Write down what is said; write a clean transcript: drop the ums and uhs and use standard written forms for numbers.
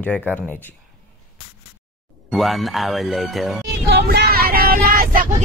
Enjoy करण्याची. 1 hour later. कोंबडा हरवला.